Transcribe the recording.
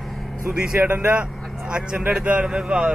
സുധീഷ് ചേട്ടന്റെ അച്ഛന്റെ അടുത്തായിരുന്നു.